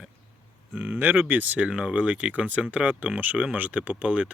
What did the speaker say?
Не робіть сильно великий концентрат, тому що ви можете попалити.